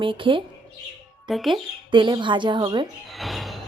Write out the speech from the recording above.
মেখে এটাকে তেলে ভাজা হবে।